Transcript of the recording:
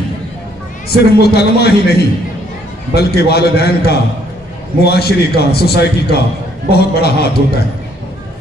सिर्फ मुतलमा ही नहीं बल्कि वालिदैन का, मुआशरे का, सोसाइटी का बहुत बड़ा हाथ होता है।